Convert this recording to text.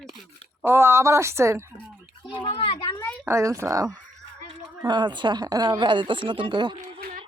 ও আবার আসছেন? ওয়ালাইকুম সালাম। আচ্ছা, এরা বেড়া দিতেছে নতুন করে।